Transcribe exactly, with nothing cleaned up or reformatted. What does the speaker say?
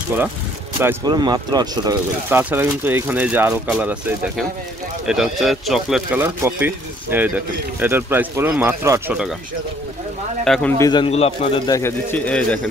করা, প্রাইস পড়বে মাত্র আটশো টাকা করে। তাছাড়া কিন্তু এখানে যে আরো কালার আছে, এই দেখেন, এটা হচ্ছে chocolate colour coffee, এই দেখেন, এটার প্রাইস পড়বে মাত্র আটশো টাকা। এখন ডিজাইনগুলো আপনাদের দেখে দিচ্ছি, এই দেখেন।